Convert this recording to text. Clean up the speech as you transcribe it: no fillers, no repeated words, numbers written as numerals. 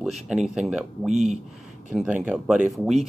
anything that we can think of. But if we